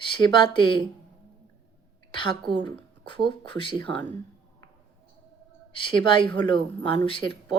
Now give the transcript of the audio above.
সেবাতে ঠাকুর খুব খুশি হন। সেবাই হলো মানুষের।